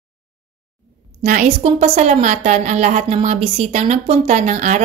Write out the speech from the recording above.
Nais kong pasalamatan ang lahat ng mga bisitang nagpunta ng araw.